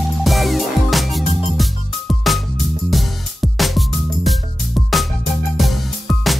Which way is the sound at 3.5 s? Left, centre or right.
Centre.